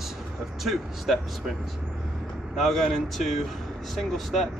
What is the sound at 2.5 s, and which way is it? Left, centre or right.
Speech, centre.